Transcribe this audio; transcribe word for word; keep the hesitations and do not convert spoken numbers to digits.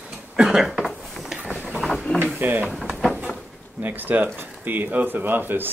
Okay. Next up, the oath of office.